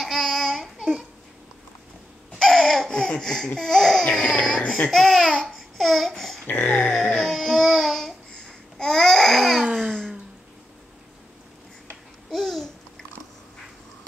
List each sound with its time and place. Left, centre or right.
0.0 s babbling: centre
0.7 s babbling: centre
2.3 s laughter: centre
4.2 s speech: centre
4.9 s laughter: centre
6.4 s a sound: left
6.9 s music: centre
7.2 s a sound: centre
8.5 s babbling: centre
12.3 s babbling: centre